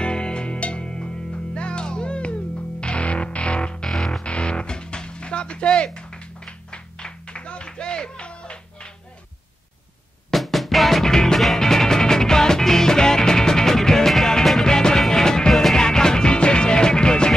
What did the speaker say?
Now! Stop the tape! Stop the tape! What do you get? What do you get when you put gum in your best friend's head? Put it back on the teacher's head. Push.